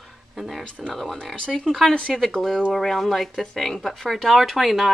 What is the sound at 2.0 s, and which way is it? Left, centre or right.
Speech, left.